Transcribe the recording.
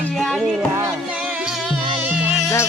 Iya.